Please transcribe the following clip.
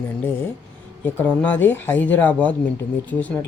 అండి. ఇక్కడ ఉన్నది హైదరాబాద్ మింట్. మీరు చూసినట్లు.